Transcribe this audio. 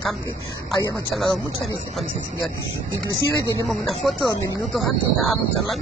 Campe, habíamos charlado muchas veces con ese señor. Inclusive tenemos una foto donde minutos antes estábamos charlando.